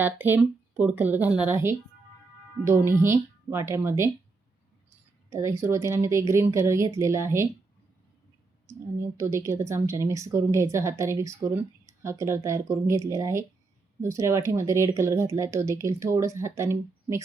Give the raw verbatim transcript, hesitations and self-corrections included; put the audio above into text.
चार थेंब food colour घालणार आहे दोन्हीही वाट्यामध्ये. तर ही सुरुवातीला मी ते ग्रीन कलर घेतलेला आहे आणि तो देखील आता चमच्याने मिक्स करून घ्यायचा. हाताने मिक्स करून हा कलर तयार करून घेतलेला आहे. दुसऱ्या वाटीमध्ये रेड कलर घातला आहे, तो देखील थोडंसं हाताने मिक्स.